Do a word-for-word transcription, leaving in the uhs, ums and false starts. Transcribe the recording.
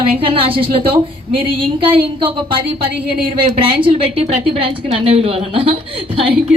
వెంకన్న ఆశీస్సులతో మీరు ఇంకా ఇంకా ఒక పది, పదిహేను, ఇరవై బ్రాంచ్లు పెట్టి ప్రతి బ్రాంచ్కి నన్ను పిలవాలన్నా. Thank you.